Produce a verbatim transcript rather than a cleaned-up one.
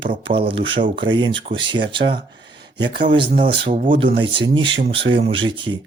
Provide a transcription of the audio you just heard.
Пропала душа українського сіяча, яка визнала свободу найціннішим у своєму житті.